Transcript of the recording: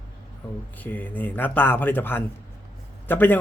โอเค นี่หน้าตาผลิตภัณฑ์ จะเป็นอย่าง